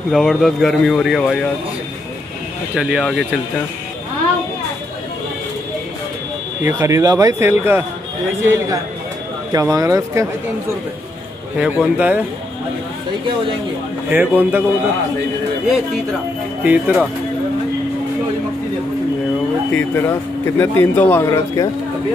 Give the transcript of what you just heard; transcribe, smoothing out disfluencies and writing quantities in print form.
ज़बरदस्त गर्मी हो रही है भाई आज। चलिए आगे चलते हैं। ये ख़रीदा भाई सेल का? सेल का। क्या मांग रहा है इसके? 300 रुपये। है कौन सा है? सही क्या हो जाएंगे? है कौन सा कबूतर? ये तीतरा। तीतरा, ये तीतरा कितने? 300 मांग रहा है इसके।